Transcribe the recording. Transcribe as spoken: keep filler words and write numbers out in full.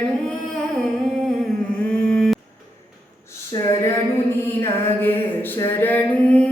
ಶರಣು ನಿನಗೆ ಶರಣು.